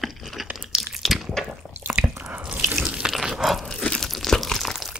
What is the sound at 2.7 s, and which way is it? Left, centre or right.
Sink, right.